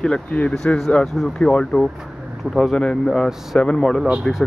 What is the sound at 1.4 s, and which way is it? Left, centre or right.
Speech, centre.